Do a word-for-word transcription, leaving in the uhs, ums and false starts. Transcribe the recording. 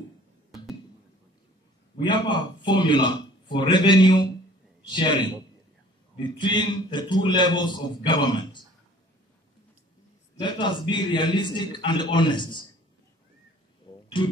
We have a formula for revenue sharing between the two levels of government. Let us be realistic and honest.